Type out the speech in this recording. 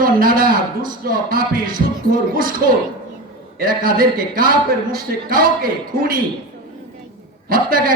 নাডা, দুষ্ট, পাপী, সুদখোর, ঘুষখোর, এরা কাদেরকে? কাফের, মুশরিক, কাউকে, খুনি, হত্যাকারী।